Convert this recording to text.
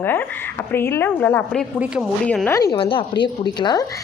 அப்படி இல்லை உங்களால் அப்படியே குடிக்க முடியும்னா நீங்கள் வந்து அப்படியே குடிக்கலாம்.